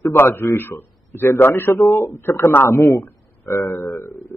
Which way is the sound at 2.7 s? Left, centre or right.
Left.